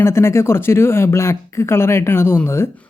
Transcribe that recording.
ത്തിനൊക്കെ കുറച്ചൊരു ബ്ലാക്ക് കളറായിട്ടാണ് തോന്നുന്നത്.